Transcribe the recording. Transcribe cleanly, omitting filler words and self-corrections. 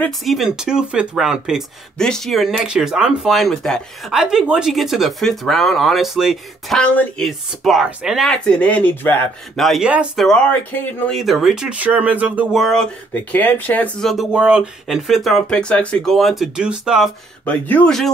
It's even 2 fifth-round picks this year and next year's. I'm fine with that. I think once you get to the fifth round, honestly, talent is sparse, and that's in any draft. Now, yes, there are occasionally the Richard Shermans of the world, the Kam Chances of the world, and fifth-round picks actually go on to do stuff, but usually